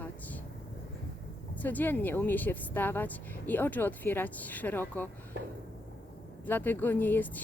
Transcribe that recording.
Codziennie umie się wstawać i oczy otwierać szeroko. Dlatego nie jest.